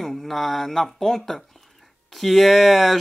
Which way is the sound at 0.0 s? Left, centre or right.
Centre.